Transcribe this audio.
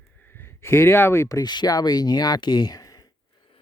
Хирявий, прищавий, ніякий.